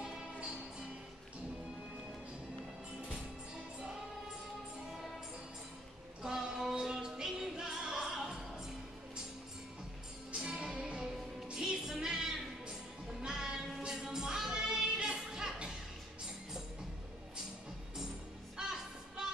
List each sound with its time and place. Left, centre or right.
6.2 s music: centre
10.3 s music: centre
11.5 s music: centre
18.6 s music: centre